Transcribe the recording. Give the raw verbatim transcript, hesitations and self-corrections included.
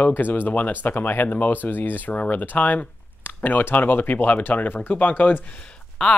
Because it was the one that stuck on my head the most. It was the easiest to remember at the time. I know a ton of other people have a ton of different coupon codes.